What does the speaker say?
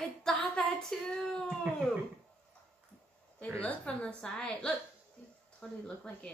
I thought that too. They look from the side. Look, they totally look like it.